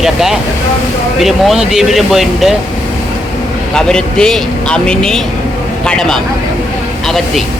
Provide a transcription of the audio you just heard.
ഇവരൊക്കെ ഇവർ 3 ദ്വീപിലും പോയിട്ടുണ്ട്. കവരത്തി, അമിനി, കടമ, അഗത്തി.